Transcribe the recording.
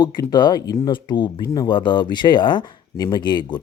ಕ್ಕಿಂತ ಇನ್ನಷ್ಟು ಭಿನ್ನವಾದ ವಿಷಯ ನಿಮಗೆ ಗೊತ್ತ.